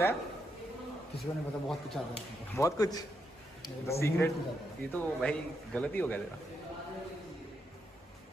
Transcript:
है? किसी को नहीं पता, बहुत कुछ आता है। बहुत कुछ। The secret. ये तो भाई गलत ही हो गया तेरा।